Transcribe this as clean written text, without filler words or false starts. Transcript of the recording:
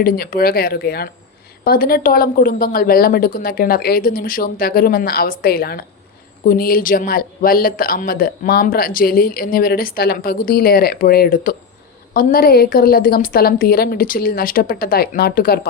ഇടിഞ്ഞ് പുഴ കയറുകയാണ്. 18ഓളം കുടുംബങ്ങൾ വെള്ളമെടുക്കുന്ന കിണർ ഏതു നിമിഷവും തകരുമെന്ന അവസ്ഥയിലാണ്. കുനിയിൽ ജമാൽ, വല്ലത്ത് അമ്മദ്, മാമ്പ്ര ജലീൽ എന്നിവരുടെ സ്ഥലം പകുതിയിലേറെ പുഴയെടുത്തു. 1.5 ഏക്കറിലധികം സ്ഥലം തീരമിടിച്ചിലിൽ നഷ്ടപ്പെട്ടതായി നാട്ടുകാർ.